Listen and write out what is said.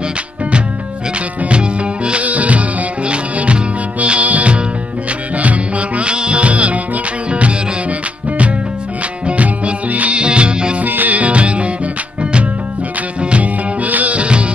ፈተኹ እምበር ረኸብክንባ፣ ወለላ መዓር ጥዑም ዘረባ፣ ጽቡቕ ቆጽሊ ስየ ናይ ሩባ፣ ፈተኹ እምበር።